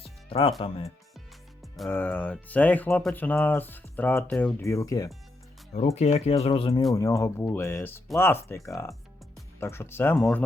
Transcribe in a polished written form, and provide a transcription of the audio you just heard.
Втратами. Цей хлопець у нас втратив дві руки. Руки, як я зрозумів, у нього були з пластика. Так що це можна.